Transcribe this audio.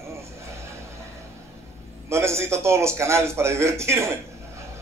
¿No? No necesito todos los canales para divertirme.